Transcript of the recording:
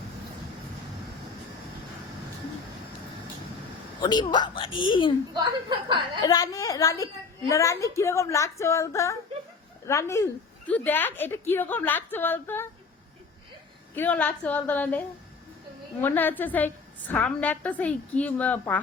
ওরে বাবারে, রানী রানী রানী কিরকম লাগছে বলতো? রানী তুই দেখ এটা কিরকম লাগছে বলতো, কিরকম লাগছে বলতো রানী? মনে হচ্ছে সেই সামনে একটা সেই কি।